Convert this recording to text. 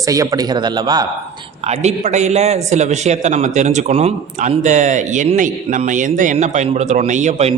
செய்யப்படுகிறது அல்லவா? அடிப்படையில் சில விஷயத்தை நம்ம தெரிஞ்சுக்கணும். அந்த எண்ணெய், நம்ம எந்த எண்ணெய் பயன்படுத்துகிறோம், நெய்யை.